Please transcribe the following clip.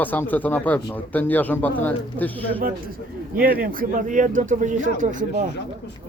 Samce to na pewno. Ten jarzębaty też. Chyba, nie wiem, chyba jedno to będzie to chyba.